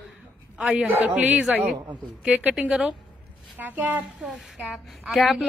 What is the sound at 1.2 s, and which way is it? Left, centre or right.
A man's voice, centre.